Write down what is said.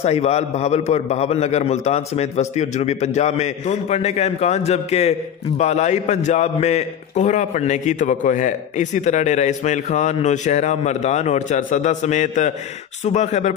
साहिवाल, बहावलपुर, बहावल नगर, मुल्तान समेत वस्ती और जनूबी पंजाब में धुंध पड़ने का इम्कान, जबकि बालाई पंजाब में कोहरा पड़ने की तवक्को है। इसी तरह डेरा इस्माइल खान, नौशहरा, मर्दान और चारसदा समेत सूबा खैबर।